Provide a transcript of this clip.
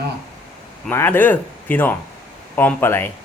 มาเด้อพี่น้อง อ่อมปลาไหล